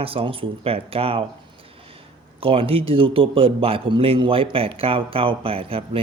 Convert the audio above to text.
2089 ก่อนที่จะดูตัวเปิดบ่ายผมเล็งไว้ 8998 ครับ